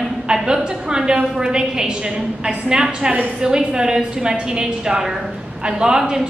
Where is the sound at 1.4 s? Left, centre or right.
Centre.